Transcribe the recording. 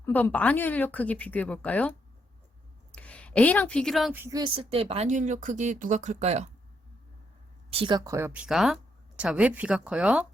한번 만유인력 크기 비교해 볼까요? A랑 B랑 비교했을 때 만유인력 크기 누가 클까요? B가 커요. B가. 자, 왜 B가 커요?